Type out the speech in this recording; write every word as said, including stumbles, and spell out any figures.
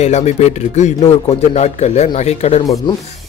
எல்லாமே போயிட்டு இருக்கு. இன்னும் ஒரு கொஞ்சம் நாட்களில் நகைக்கடன் மற்றும்